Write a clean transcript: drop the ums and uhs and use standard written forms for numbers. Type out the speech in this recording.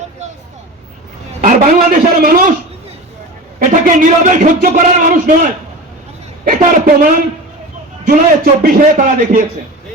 আর বাংলাদেশের মানুষ এটাকে নীরবে সহ্য করার মানুষ নয়, এটার প্রমাণ জুলাই 24-এ তারা দেখিয়েছে।